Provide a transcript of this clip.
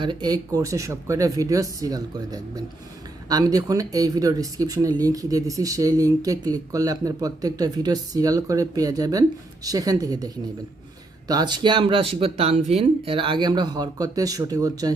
আর এই কোর্সের সবকয়টা video serial করে দেখবেন। আমি দেখুন এই ভিডিও ডিসক্রিপশনে লিঙ্ক দিয়ে দিছি, সেই লিঙ্কে ক্লিক করলে আপনার প্রত্যেকটা ভিডিও সিরিয়াল করে পেয়ে যাবেন, সেখান থেকে দেখে নেবেন। তো আজকে আমরা শিখব তানভিন। এর আগে আমরা হরকতের সঠিক উচ্চারণ।